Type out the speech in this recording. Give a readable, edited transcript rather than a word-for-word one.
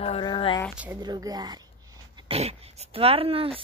Dobro veče, drugari. Stvarno.